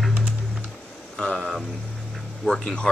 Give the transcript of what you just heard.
Working hard.